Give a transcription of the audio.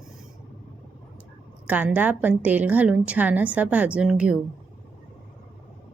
कांदा आपण तेल घालून छान असा भाजून घेऊ.